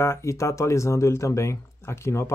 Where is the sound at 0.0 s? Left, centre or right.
Left.